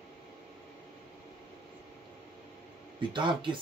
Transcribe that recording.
पिता के।